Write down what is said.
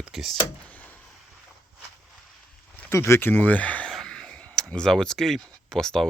Швидкість. Тут викинули заводський, поставили.